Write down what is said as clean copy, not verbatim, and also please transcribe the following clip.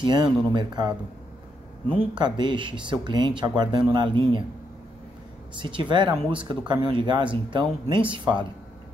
No mercado. Nunca deixe seu cliente aguardando na linha. Se tiver a música do caminhão de gás, então nem se fale.